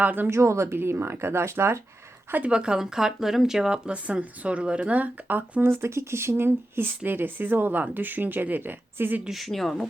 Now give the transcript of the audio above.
Yardımcı olabileyim arkadaşlar. Hadi bakalım kartlarım cevaplasın sorularını. Aklınızdaki kişinin hisleri, size olan düşünceleri, sizi düşünüyor mu?